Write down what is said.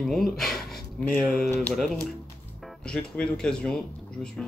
Monde. Mais voilà, donc je l'ai trouvé d'occasion. Je me suis